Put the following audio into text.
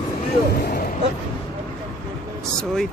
So.